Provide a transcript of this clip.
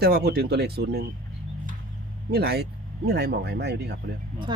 แต่ว่าพูดถึงตัวเลข01มีหลายหม่องให้มาอยู่เดะครับพ่อเรือง